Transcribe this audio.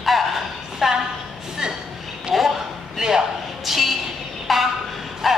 2、3、4、5、6、7、8，2。